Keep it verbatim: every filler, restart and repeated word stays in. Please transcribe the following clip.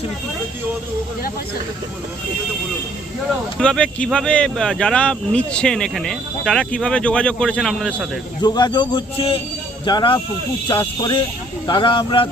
কিভাবে কিভাবে আহ, যারা নিচ্ছেন এখানে, তারা কিভাবে যোগাযোগ করেছেন আপনাদের সাথে? যোগাযোগ হচ্ছে, যারা পুকুর চাষ করে তারা আমরা।